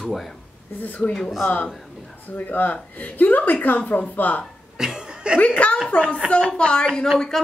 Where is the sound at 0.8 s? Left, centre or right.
Left.